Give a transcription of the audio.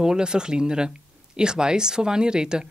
Verkleinern. Ich weiss, von was ich rede.